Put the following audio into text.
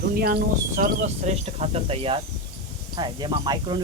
દુનિયાનું સર્વશ્રેષ્ઠ ખાતર તૈયાર થાય, જેમાં માઇક્રો.